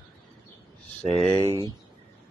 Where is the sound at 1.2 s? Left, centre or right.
Right.